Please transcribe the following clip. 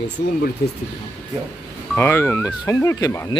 수분분리 테스트 좀 볼게요. 아이고, 뭐 손볼 게 많네.